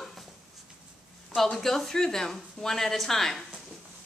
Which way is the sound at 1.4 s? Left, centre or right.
Centre.